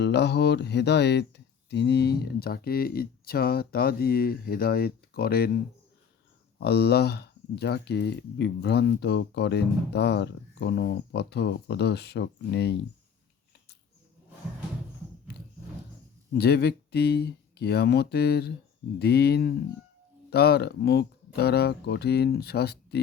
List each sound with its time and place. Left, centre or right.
0.0 s speech: left
6.6 s speech: left
16.3 s speech: left